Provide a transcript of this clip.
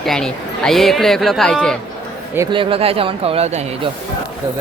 ટેણી આ એ એકલો એકલો ખાય છે, એકલો એકલો ખાય છે, મને ખવડાવતા અહીં જો.